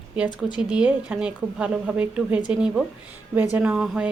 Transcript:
পেঁয়াজ কুচি দিয়ে এখানে খুব ভালোভাবে একটু ভেজে নিব। ভেজে নেওয়া হয়ে